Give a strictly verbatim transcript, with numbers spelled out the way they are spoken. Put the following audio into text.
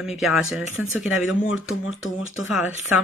Mi piace, nel senso che la vedo molto molto molto falsa.